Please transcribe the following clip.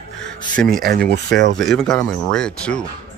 Semi-annual sales. They even got them in red too.